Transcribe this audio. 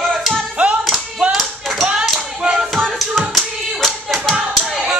What? They just want us to agree with their foul play.